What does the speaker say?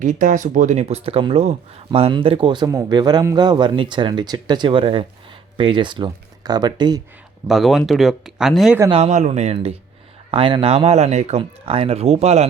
గీతా సుబోధిని పుస్తకంలో మనందరి కోసము వివరంగా వర్ణించారండి చిట్ట చివరి పేజెస్లో. కాబట్టి భగవంతుడి యొక్క అనేక నామాలు ఉన్నాయండి. ఆయన నామాలు అనేకం, ఆయన రూపాలు.